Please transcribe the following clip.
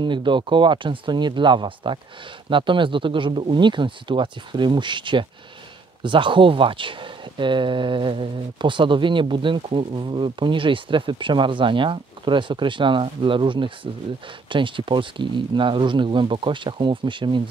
Innych dookoła, a często nie dla Was, tak? Natomiast do tego, żeby uniknąć sytuacji, w której musicie zachować posadowienie budynku poniżej strefy przemarzania, która jest określana dla różnych części Polski i na różnych głębokościach, umówmy się, między